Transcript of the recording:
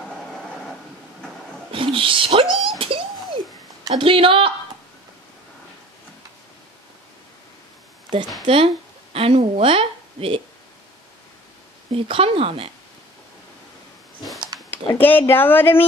Oi, jeg tryna! Dette er noe vi kan ha med. Ok, da var det min.